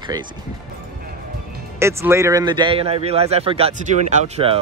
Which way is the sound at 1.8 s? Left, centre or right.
Centre.